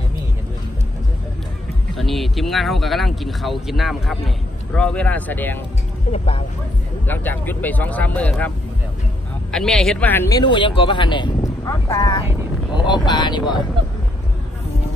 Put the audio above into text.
ตอนนี้ทีมงานเฮาก็กำลังกินข้าวกินน้ำครับนี่ รอเวลาแสดง หลังจากหยุดไปสองสามมื้อครับ อันแม่เฮ็ดมาหั่นเมนูหยังก่อมาหั่นเนี่ย อ่อมปลา โอ้ อ่อมปลานี่บ่